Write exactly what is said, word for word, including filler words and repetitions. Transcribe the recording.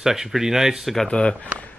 It's actually pretty nice. I got the